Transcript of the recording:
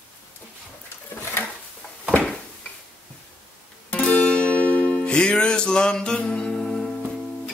Here is London.